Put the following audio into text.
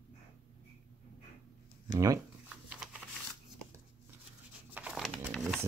Yoink. This